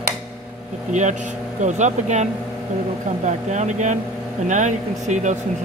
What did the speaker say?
If the etch goes up again, but it'll come back down again. And now you can see those things.